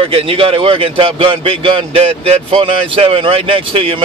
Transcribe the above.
You got it working, Top Gun, Big Gun, that 497 right next to you, man.